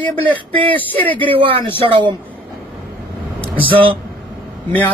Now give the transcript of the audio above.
بلې خپې سرې ګریوان ژړوم. زه. مې.